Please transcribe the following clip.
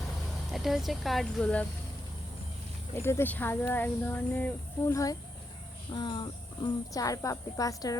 এটা হচ্ছে কাঠগোলাপ। এটাতে সাদা এক ধরনের ফুল হয়, 4 পাপড়ি 5টার।